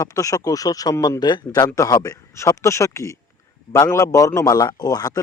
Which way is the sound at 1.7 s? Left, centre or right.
Left.